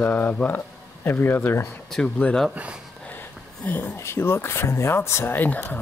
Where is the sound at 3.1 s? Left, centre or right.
Left.